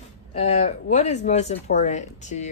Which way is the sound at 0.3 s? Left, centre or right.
Centre.